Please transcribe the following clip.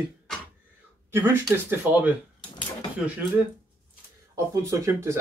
Gewünschteste Farbe für Schilde. Ab und zu kommt das